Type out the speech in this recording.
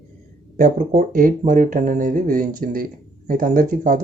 Paper code 8 మరియు 10 అనేది విధించింది. అయితే అందరికీ కాదు.